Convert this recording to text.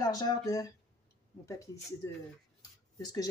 Largeur de mon papier ici, de ce que j'ai.